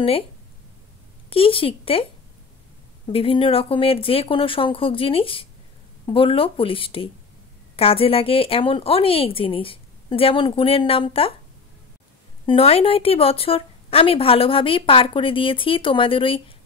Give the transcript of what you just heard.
কি শিখতে? বিভিন্ন রকমের যে কোনো সংখ্যক জিনিস, বলল পুলিশটি। কাজে লাগে এমন অনেক জিনিস, যেমন গুণের নামতা। 9-9টি বছর আমি ভালোভাবেই পার করে দিয়েছি তোমাদের ওই।